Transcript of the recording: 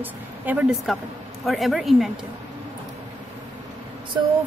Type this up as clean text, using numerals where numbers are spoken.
ever discovered or ever invented. So